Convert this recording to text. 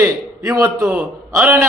ಇವತ್ತು ಅರಣ್ಯ.